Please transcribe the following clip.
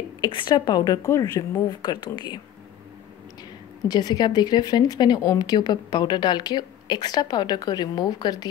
Extra powder को remove कर दूंगी। जैसे कि आप देख रहे हैं फ्रेंड्स, मैंने ओम के ऊपर पाउडर डाल के एक्स्ट्रा पाउडर को रिमूव कर दिया।